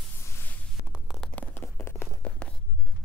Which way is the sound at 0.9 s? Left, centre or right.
Centre.